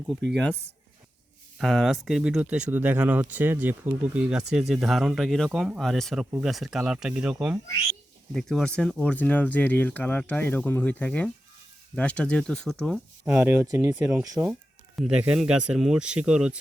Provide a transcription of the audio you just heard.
ফুলকপি গাছ। আর আজকের ভিডিওতে শুধু দেখানো হচ্ছে যে ফুলকপি গাছের যে ধারণটা কীরকম, আর এছাড়া ফুল গাছের কালারটা কীরকম। দেখতে পাচ্ছেন অরিজিনাল যে রিয়েল কালারটা এরকমই হয়ে থাকে। গাছটা যেহেতু ছোট, আর এ হচ্ছে নিচের অংশ। দেখেন গাছের মূল শিকড় হচ্ছে।